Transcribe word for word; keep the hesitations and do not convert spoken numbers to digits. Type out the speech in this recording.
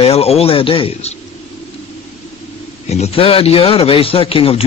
All their days. In the third year of Asa, king of Judah,